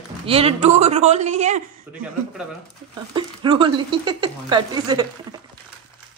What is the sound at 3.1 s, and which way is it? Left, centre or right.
Speech, centre.